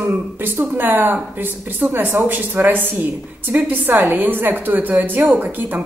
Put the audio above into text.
Преступное сообщество России. Тебе писали, я не знаю, кто это делал, какие там.